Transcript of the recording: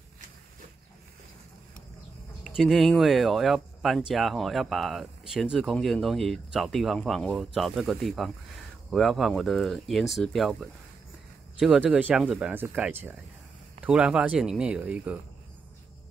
今天因为我要搬家哈，要把闲置空间的东西找地方放，我找这个地方，我要放我的岩石标本。结果这个箱子本来是盖起来的，突然发现里面有一个。